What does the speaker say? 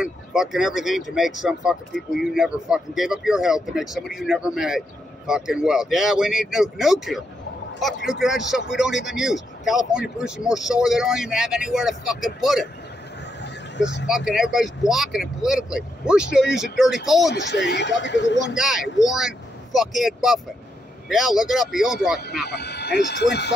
Fucking everything to make some fucking people you never fucking gave up your health to make somebody you never met fucking wealth. Yeah, we need nuclear. Fuck nuclear energy, something we don't even use. California produces more solar, they don't even have anywhere to fucking put it. Because fucking everybody's blocking it politically. We're still using dirty coal in the state of Utah because of one guy, Warren fuckhead Buffett. Yeah, look it up. He owns Rocky Mountain. And his twin